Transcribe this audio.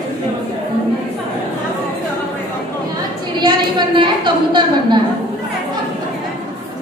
यहाँ चिड़िया नहीं बनना है, कबूतर बनना है।